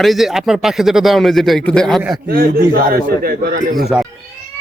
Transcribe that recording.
আর এই যে আপনার পাশে যেটা দাঁড়ানো, যেটা একটু 200 250।